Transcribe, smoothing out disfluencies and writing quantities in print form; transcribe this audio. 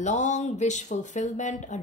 Long wish fulfillment, a